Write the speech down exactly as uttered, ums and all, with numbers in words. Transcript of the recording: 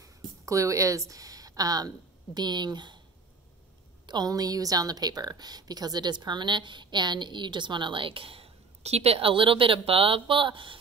Glue is um, being only used on the paper because it is permanent, and you just wanna like keep it a little bit above. Well,